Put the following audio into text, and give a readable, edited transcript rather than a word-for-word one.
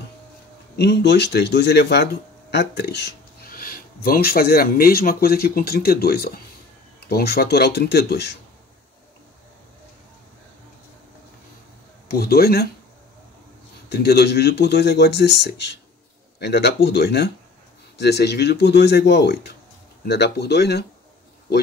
1, 2, 3. 2 elevado a 3. Vamos fazer a mesma coisa aqui com 32. Ó. Vamos fatorar o 32. Por 2, né? 32 dividido por 2 é igual a 16. Ainda dá por 2, né? 16 dividido por 2 é igual a 8. Ainda dá por 2, né? 8.